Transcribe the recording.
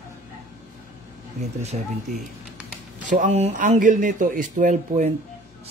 Naging 370. So, ang angle nito is 12.